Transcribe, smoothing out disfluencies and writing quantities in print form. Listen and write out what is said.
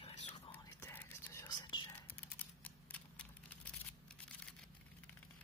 Souvent les textes sur cette chaîne.